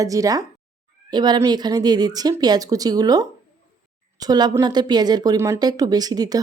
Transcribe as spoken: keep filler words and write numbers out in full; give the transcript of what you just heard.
জিরা। এবার আমি এখানে দিয়ে দিচ্ছি পেঁয়াজ কুচিগুলো। ছোলা ভুনাতে পেঁয়াজের পরিমাণটা একটু বেশি দিতে।